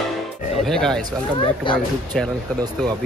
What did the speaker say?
Hey guys, welcome back to my YouTube channel. तो दोस्तों अभी।